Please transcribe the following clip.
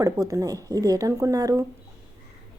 పడిపోతున్నాయి. ఇది ఏటనుకున్నారు?